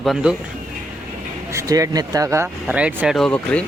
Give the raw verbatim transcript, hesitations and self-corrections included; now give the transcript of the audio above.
ಬಂದು ಸ್ಟ್ರೇಟ್ ನಿಂತಾಗ right side ಹೋಗ್ಬೇಕ್ರಿ.